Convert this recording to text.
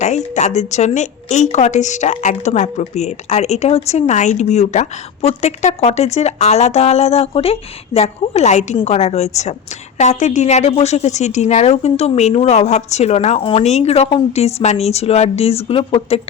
তাদের জন্য এই কটেজটা একদম অ্যাপ্রোপ্রিয়েট। আর এটা হচ্ছে নাইট ভিউটা। প্রত্যেকটা কটেজের আলাদা আলাদা করে দেখো লাইটিং করা রয়েছে। রাতে ডিনারে বসে গেছি, ডিনারেও কিন্তু মেনুর অভাব ছিল না, অনেক রকম ডিশ বানিয়েছিল। আর ডিশগুলো প্রত্যেকটা